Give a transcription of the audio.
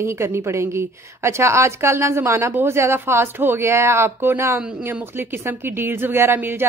नहीं करनी पड़ेंगी। अच्छा, आजकल ना ज़माना बहुत ज़्यादा फास्ट हो गया है, आपको ना मुख्तलिफ़ किस्म की डील्स वगैरह मिल।